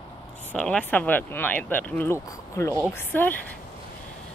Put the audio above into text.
So let's have another look closer.